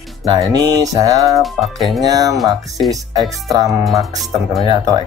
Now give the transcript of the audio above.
Nah, ini saya pakainya Maxxis Extra Max teman-teman ya, atau